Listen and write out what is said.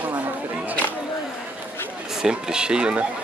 Sempre cheio, né?